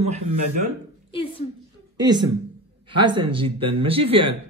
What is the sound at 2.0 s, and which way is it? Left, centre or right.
Speech, centre.